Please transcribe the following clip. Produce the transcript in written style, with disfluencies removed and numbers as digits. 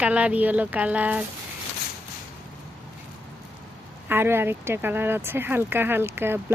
Colour, yellow colour, আরও আরেকটা colour আছে হালকা হালকা।